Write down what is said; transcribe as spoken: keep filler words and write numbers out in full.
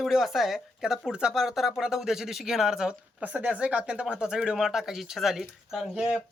Video असा आहे की आता पुढचा पार्ट तर आपण आता उद्याच्या दिवशी घेणारच आहोत, पण सध्याचा एक अत्यंत महत्त्वाचा व्हिडिओ मला टाकायची इच्छा झाली, कारण हे.